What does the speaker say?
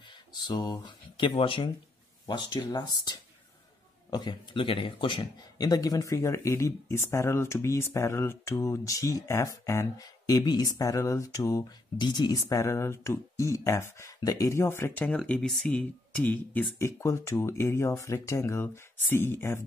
So keep watching, watch till last. Okay, look at here. Question. In the given figure, AD is parallel to B is parallel to GF and AB is parallel to DG is parallel to EF. The area of rectangle ABCD is equal to area of rectangle CEFG.